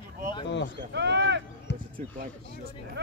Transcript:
Oh. There's the two blankets.